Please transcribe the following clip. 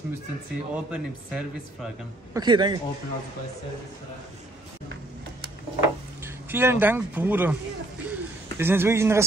Müssten Sie oben im Service fragen. Okay, danke. Oben, also bei Service. Vielen Dank, Bruder. Wir sind jetzt wirklich in